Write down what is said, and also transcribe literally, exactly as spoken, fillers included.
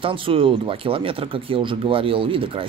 Станцию два километра, как я уже говорил, виды красивые.